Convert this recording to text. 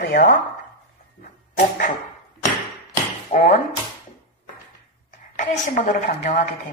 Off, on, finish 모드로 변경하게 되면.